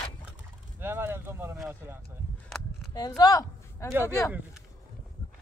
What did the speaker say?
نه، من امضا مارو میاد. امضا. امضا بیا. بیا.